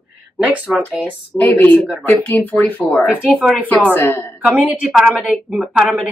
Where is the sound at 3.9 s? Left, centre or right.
Left.